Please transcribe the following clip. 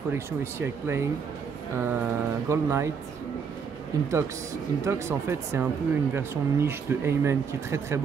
Collection ici avec Playing, Gold Knight, Intox. Intox, en fait, c'est un peu une version niche de Amen qui est très très beau.